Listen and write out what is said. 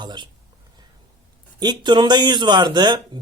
Alır. İlk durumda 100 vardı.